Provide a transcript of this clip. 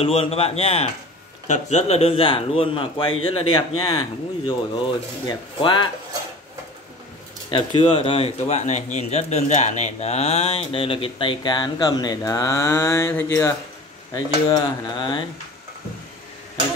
Luôn các bạn nhá. Thật rất là đơn giản luôn mà quay rất là đẹp nha. Úi rồi ôi, đẹp quá. Đẹp chưa? Đây các bạn này, nhìn rất đơn giản này. Đấy, đây là cái tay cán cầm này, đấy, thấy chưa? Thấy chưa? Đấy. Thấy.